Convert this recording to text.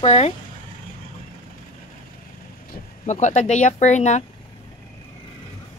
Magkuha tag diaper na.